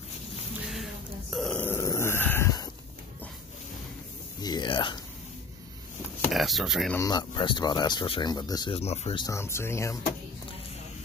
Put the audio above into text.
Yeah. Astrotrain, I'm not pressed about Astrotrain, but this is my first time seeing him.